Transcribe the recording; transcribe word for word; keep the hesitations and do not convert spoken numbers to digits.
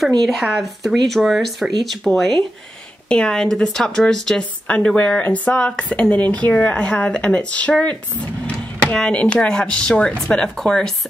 For me to have three drawers for each boy, and this top drawer is just underwear and socks, and then in here I have Emmett's shirts, and in here I have shorts, but of course